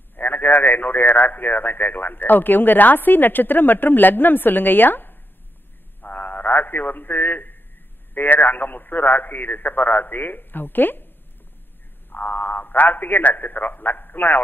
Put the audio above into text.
எனக்காக என்னுடைய ராசிக்காக தான் கேட்கலான்ட்டு. ஓகே, உங்க ராசி, நட்சத்திரம் மற்றும் லக்னம் சொல்லுங்க ஐயா. ராசி வந்து பேர் அங்கமுத்து, ராசி ரிஷப ராசி. ஓகே. கார்த்திகை நட்சத்திரம், லக்னம்.